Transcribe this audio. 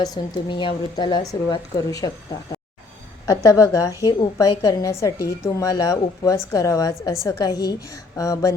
पासून तुम्ही या व्रताला सुरुवात करू शकता. आता बघा, हे उपाय करण्यासाठी तुम्हाला उपवास करावाच असं काही.